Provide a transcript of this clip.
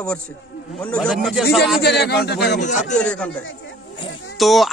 ভরছে, অন্য নিজের অ্যাকাউন্টে। তো।